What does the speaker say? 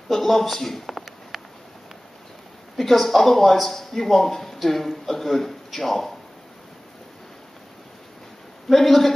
that loves you. Because otherwise you won't do a good job. Maybe look at